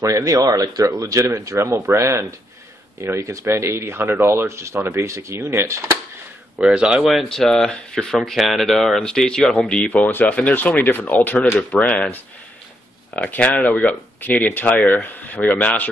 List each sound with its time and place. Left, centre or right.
0.0 s speech: right
1.6 s speech: right
6.6 s speech: centre
7.1 s speech: centre
10.1 s speech: left